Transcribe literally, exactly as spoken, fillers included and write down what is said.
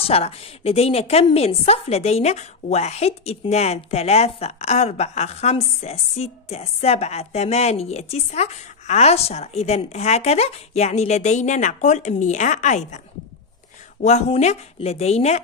لدينا كم من صف؟ لدينا واحد، اثنان، ثلاثة، أربعة، خمسة، ستة، سبعة، ثمانية، تسعة، عشرة. إذن هكذا يعني لدينا نقول مئة أيضا. وهنا لدينا.